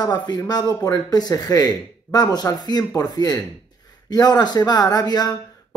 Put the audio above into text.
Firmado por el PSG, vamos al 100%. Y ahora se va a Arabia.